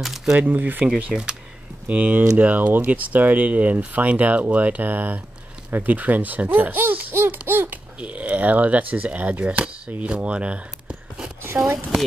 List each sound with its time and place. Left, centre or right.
0.0 s camera: centre
0.4 s speech: right
1.1 s speech: centre
1.9 s speech: right
7.4 s babbling: right
8.0 s speech: right
11.4 s speech: right